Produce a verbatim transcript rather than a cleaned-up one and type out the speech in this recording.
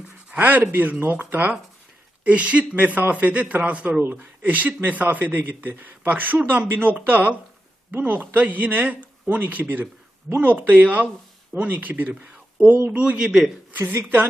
Her bir nokta eşit mesafede transfer oldu. Eşit mesafede gitti. Bak şuradan bir nokta al. Bu nokta yine on iki birim. Bu noktayı al, on iki birim. Olduğu gibi fizikte.